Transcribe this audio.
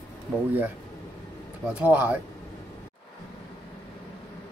冇嘢，同埋拖鞋。